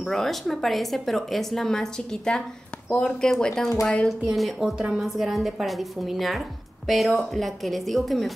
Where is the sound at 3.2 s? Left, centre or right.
Centre.